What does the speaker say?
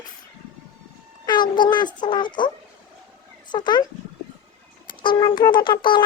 আরেকদিন আসছিল আর কি সেটা। এর মধ্যেও দুটো তেল।